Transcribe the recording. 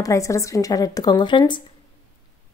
ப்ரைஸோட screenshot எடுத்துக்கோங்க friends.